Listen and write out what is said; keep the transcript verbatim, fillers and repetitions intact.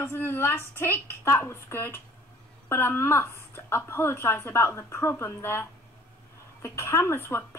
In the last take. That was good, but I must apologize about the problem there. The cameras were